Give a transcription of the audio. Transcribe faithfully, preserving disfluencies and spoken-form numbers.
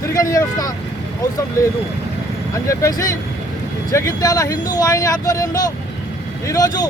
తిరగనియాల్సిన అవసరం లేదు అని చెప్పేసి ఈ జగిత్యాల హిందూ వాహిని ఆధ్వర్యంలో ఈరోజు.